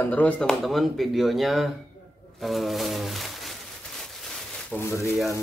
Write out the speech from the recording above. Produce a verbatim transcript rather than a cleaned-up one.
Terus teman-teman videonya eh, pemberian.